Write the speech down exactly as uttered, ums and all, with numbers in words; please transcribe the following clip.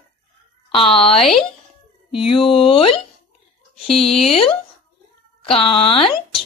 I'll, you'll, he'll, can't.